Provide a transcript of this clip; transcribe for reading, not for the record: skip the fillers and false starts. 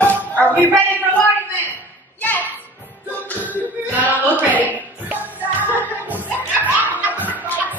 Are we ready for Lottie Land? Yes! I don't look ready.